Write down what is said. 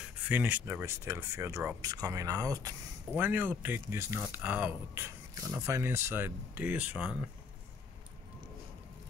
Finished, there is still a few drops coming out. When you take this nut out, you're gonna find inside this one.